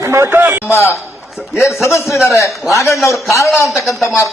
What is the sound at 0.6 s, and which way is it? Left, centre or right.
A man's voice, left.